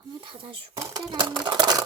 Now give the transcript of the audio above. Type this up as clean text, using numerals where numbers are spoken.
닫아주고 짜란.